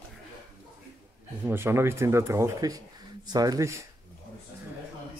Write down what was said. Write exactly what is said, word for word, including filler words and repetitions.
Muss mal schauen, ob ich den da drauf kriege. Seitlich.